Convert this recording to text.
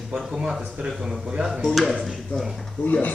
Паркомати з тарифами пов'язані? Пов'язані, так, пов'язані.